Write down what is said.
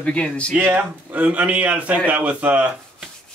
The beginning of the season. Yeah, I mean, you got to think that with.